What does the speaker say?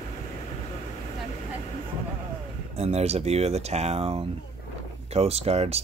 And there's a view of the town, Coast Guard.